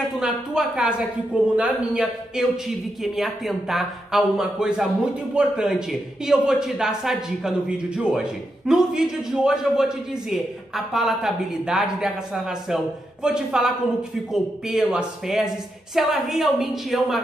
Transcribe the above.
Na tua casa aqui como na minha, eu tive que me atentar a uma coisa muito importante e eu vou te dar essa dica no vídeo de hoje. No vídeo de hoje eu vou te dizer a palatabilidade dessa ração, vou te falar como que ficou o pelo, as fezes, se ela realmente é uma